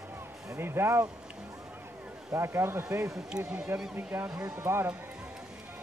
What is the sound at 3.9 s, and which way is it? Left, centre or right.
Speech, right.